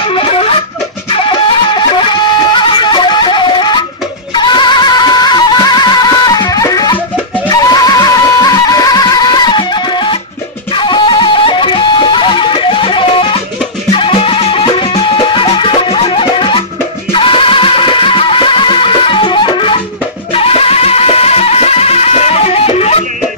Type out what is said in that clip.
(no speech)